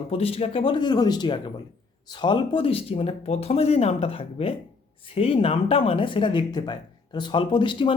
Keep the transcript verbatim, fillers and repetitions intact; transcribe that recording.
স্বল্পদৃষ্টি কাকে বলে, দীর্ঘদৃষ্টি কাকে বলে? স্বল্প দৃষ্টি মানে প্রথমে যে নামটা থাকবে সেই নামটা মানে সেটা দেখতে পায়। তাহলে স্বল্প দৃষ্টি মানে।